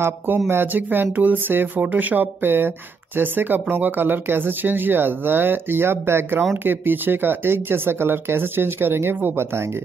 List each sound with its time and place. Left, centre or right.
0.5 s speech: right
6.6 s speech: right